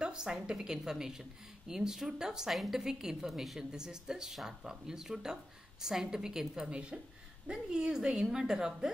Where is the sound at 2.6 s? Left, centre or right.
Centre.